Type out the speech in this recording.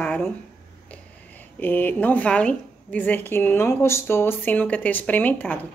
Não vale dizer que não gostou sem nunca ter experimentado.